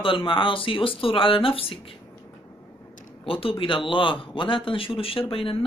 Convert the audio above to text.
المعاصي استر على نفسك وتوب إلى الله ولا تنشر الشر بين الناس.